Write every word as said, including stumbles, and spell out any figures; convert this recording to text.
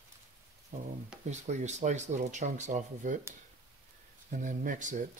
Um, basically you slice little chunks off of it and then mix it.